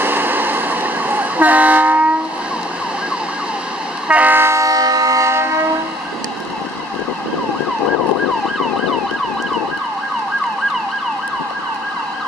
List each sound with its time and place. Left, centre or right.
0.0 s vehicle: right
4.1 s train: right